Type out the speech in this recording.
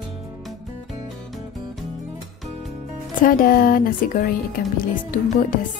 Tada, nasi goreng ikan bilis tumbuk dah.